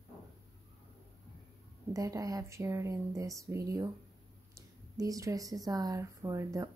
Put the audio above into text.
that I have shared in this video. These dresses are for the